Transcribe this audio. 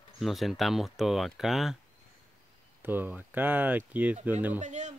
Nos sentamos todo acá. Todo acá. Aquí es donde hemos...